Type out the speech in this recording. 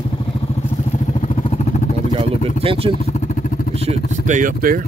Now we got a little bit of tension. It should stay up there.